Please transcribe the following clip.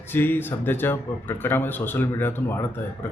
जी सध्याच्या प्रकारामध्ये सोशल मीडियातून वाढत आहे.